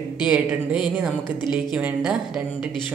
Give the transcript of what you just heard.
Ready ആയിട്ടുണ്ട്. ഇനി നമുക്കിതിലേക്ക് വേണ്ട 2 ഡിഷ്.